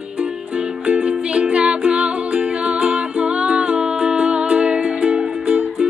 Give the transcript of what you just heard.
You think I broke your heart?